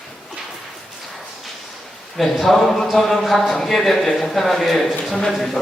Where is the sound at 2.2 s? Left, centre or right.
Centre.